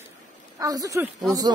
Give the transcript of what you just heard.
Ağzı kök. Uzun.